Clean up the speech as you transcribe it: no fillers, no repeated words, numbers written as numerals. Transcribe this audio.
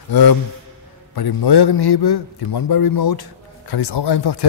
Bei dem neueren Hebel, dem One-by-Remote, kann ich es auch einfach testen.